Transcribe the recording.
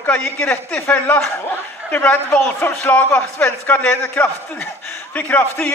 Gikk rett i fella. Det blei et voldsomt slag, og svenska ledet kraften fikk kraftig.